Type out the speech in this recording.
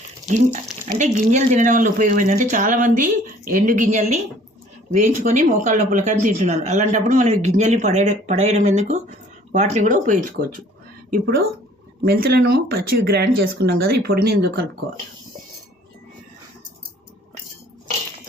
అంటే గింజలు తినడం వల్ల ఉపయోగం ఏంటంటే చాలామంది ఎండు గింజల్ని వేయించుకొని మోకాళ్ళ నొప్పులకని తింటున్నారు. అలాంటప్పుడు మనం ఈ గింజల్ని పడేయడం ఎందుకు, వాటిని కూడా ఉపయోగించుకోవచ్చు. ఇప్పుడు మెంతులను పచ్చివి గ్రైండ్ చేసుకున్నాం కదా, ఈ పొడిని ఇందులో కలుపుకోవాలి.